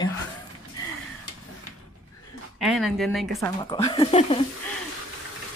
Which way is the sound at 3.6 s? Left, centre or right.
Centre.